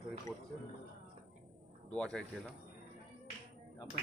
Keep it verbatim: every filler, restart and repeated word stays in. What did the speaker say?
শরীফ পড়ছে, দোয়া চাইতে এলাম। আপনার।